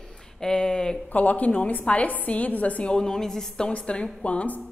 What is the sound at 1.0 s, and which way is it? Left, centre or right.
A woman's voice, left.